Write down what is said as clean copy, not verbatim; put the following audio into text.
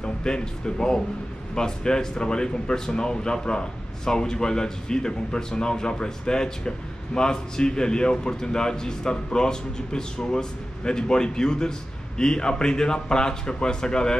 Então, tênis, futebol, basquete, trabalhei com personal já para saúde e qualidade de vida, com personal já para estética, mas tive ali a oportunidade de estar próximo de pessoas, né, de bodybuilders, e aprender na prática com essa galera.